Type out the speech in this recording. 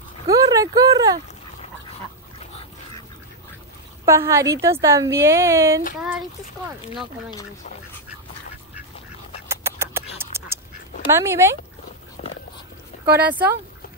Corre, corre. Pajaritos también. Pajaritos no comen eso. Mami, ven. Corazón.